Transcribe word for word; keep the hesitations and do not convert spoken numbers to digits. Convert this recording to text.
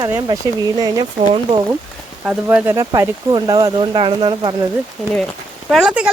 അറിയാം, പക്ഷെ വീണ് കഴിഞ്ഞാൽ ഫോൺ പോകും, അതുപോലെ തന്നെ പരിക്കും ഉണ്ടാവും, അതുകൊണ്ടാണെന്നാണ് പറഞ്ഞത്. ഇനി വെള്ളത്തിൽ.